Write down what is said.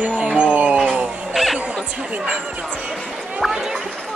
우와. 최고다, 최고 진짜.